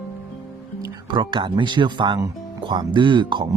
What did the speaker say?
เพราะการไม่เชื่อฟังความดื้อของ